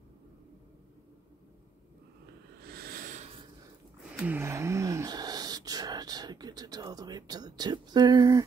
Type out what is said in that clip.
And then just try to get it all the way up to the tip there.